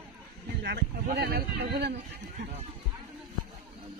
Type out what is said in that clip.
أقول أنا.